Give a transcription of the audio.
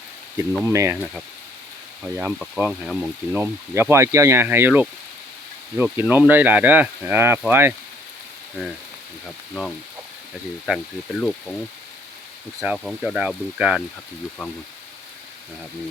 กินนมแม่นะครับ พยายามประคองหาหม่องกินนม เดี๋ยวพ่อไอ้เกี้ยวยาให้อยู่ลูก ลูกกินนมได้หล่ะเด้อ พลอย นะครับน้องก็สิตั้งชื่อเป็นลูกของ ลูกสาวของเจ้าดาวบึงกาฬครับที่อยู่ฝั่งนู้น นะครับนี่